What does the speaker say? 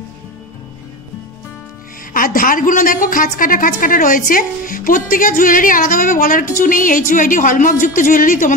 আর ধারগুলো দেখো খাঁজ কাটা খাঁজ কাটা রয়েছে। প্রত্যেকের জুয়েলারি আলাদাভাবে বলার কিছু নেই, HUID হলমার্কযুক্ত জুয়েলারি।